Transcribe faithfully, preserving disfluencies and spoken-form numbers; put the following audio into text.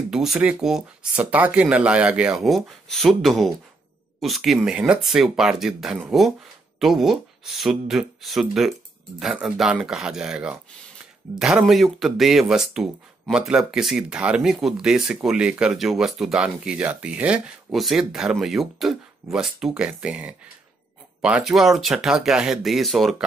दूसरे को सता के न लाया गया हो, शुद्ध हो, उसकी मेहनत से उपार्जित धन हो, तो वो शुद्ध शुद्ध धन दान कहा जाएगा। धर्मयुक्त देय वस्तु मतलब किसी धार्मिक उद्देश्य को लेकर जो वस्तु दान की जाती है उसे धर्मयुक्त वस्तु कहते हैं। पांचवा और छठा क्या है? देश और